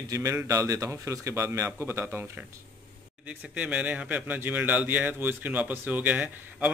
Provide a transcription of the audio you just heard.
Gmail डाल देता हूँ, फिर उसके बाद मैं आपको बताता हूँ। फ्रेंड्स देख सकते हैं मैंने यहाँ पे अपना जीमेल डाल दिया है, तो वो स्क्रीन वापस से हो गया है। अब।